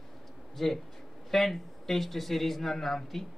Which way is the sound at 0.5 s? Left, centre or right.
Centre.